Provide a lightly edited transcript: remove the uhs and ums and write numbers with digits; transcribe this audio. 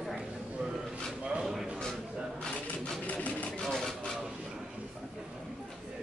For tomorrow or this afternoon? Oh.